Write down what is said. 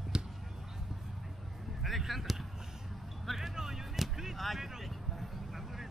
Alexander.